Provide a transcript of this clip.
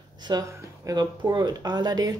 So I'm gonna pour out all of the